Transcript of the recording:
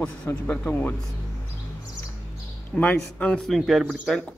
Concessão de Bretton Woods. Mas antes do Império Britânico,